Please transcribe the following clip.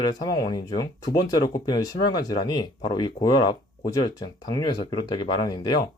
사망 원인 중 두 번째로 꼽히는 심혈관 질환이 바로 이 고혈압, 고지혈증, 당뇨에서 비롯되기 마련인데요.